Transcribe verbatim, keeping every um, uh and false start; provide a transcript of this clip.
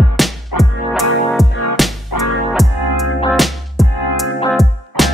(no speech)